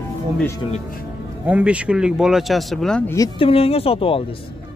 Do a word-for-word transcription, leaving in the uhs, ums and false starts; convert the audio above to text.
O'n besh kunlik. o'n besh kunlik bolachasi bilan yetti millionga sotib oldingiz.